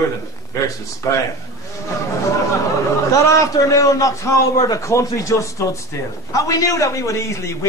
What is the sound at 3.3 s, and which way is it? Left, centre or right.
A man's voice, left.